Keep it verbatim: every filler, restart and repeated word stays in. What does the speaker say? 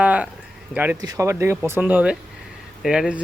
গাড়িটি সবার দিকে পছন্দ হবে। গাড়ির।